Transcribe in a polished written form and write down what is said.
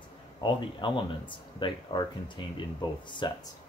all the elements that are contained in both sets.